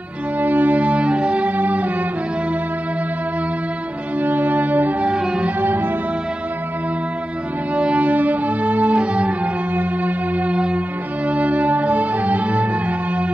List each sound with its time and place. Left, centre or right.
0.4 s music: right
1.6 s music: right
4.2 s music: right
5.0 s music: right
5.6 s music: right
7.7 s music: right
9.8 s music: right
10.5 s music: right